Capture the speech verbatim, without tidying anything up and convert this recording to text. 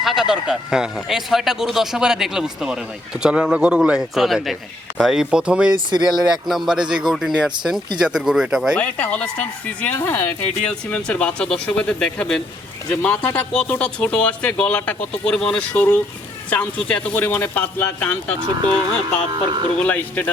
থাকা দরকার। হ্যাঁ, হ্যাঁ। এই ছয়টা গরু দর্শকরা দেখলে বুঝতে পারে ভাই। তো চলেন আমরা গরুগুলো এক এক করে দেখাই। চলেন দেখাই। ভাই, প্রথমেই সিরিয়ালের এক নম্বরে যে গরুটি নিয়ে আসছেন, কি জাতের গরু এটা ভাই? ভাই, এটা হলস্টাইন ফ্রিজিয়ান। হ্যাঁ, এটা এডিএল সিমেন্সের বাচ্চা। দর্শকদের দেখাবেন যে মাথাটা কতটা ছোট আসছে, গলাটা কত পরিমাণে সরু, চামচুচে এত পরিমাণে পাতলা, কানটা ছোট, হ্যাঁ, পা পর খোরগোলা স্টেট।